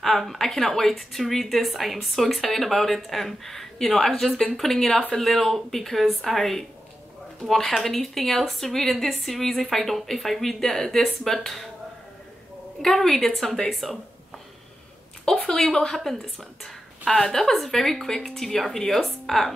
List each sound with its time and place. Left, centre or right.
0.0 s a woman's voice: centre
12.8 s a woman's voice: centre
15.2 s speech: centre